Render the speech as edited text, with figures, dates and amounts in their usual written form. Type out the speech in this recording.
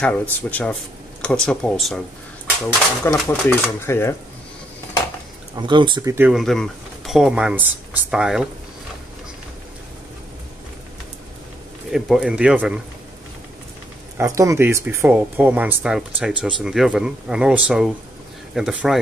Carrots, which I've cut up also. So I'm going to put these on here. I'm going to be doing them poor man's style, but in the oven. I've done these before, poor man's style potatoes in the oven and also in the frying.